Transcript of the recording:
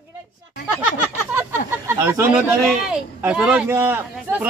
Ang sunod ani, ang sunod nga.